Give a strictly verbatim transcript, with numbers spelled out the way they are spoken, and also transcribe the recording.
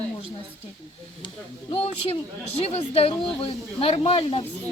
Возможности. Ну, в общем, живы-здоровы, нормально все.